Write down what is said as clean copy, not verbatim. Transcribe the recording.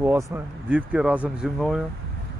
Власне, дітки разом зі мною.